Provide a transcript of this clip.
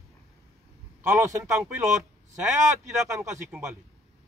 Kalau Sentang Pilot, saya tidak akan kasih kembali.